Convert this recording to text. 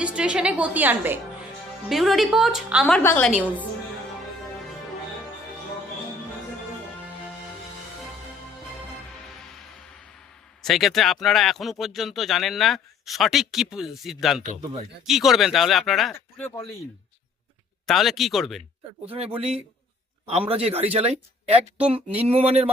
রেজিস্ট্রেশনে গতি আনবে। Bureau report, আমার বাংলা নিউজ। সেই ক্ষেত্রে আপনারা এখনো পর্যন্ত জানেন না সঠিক কি সিদ্ধান্ত। কি করবেন তাহলে আপনারা? তাহলে কি করবেন? প্রথমে বলি, আমরা যে গাড়ি চালাই একদম নিম্নমানের।